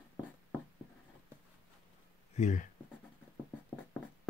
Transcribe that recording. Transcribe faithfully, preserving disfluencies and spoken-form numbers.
Will.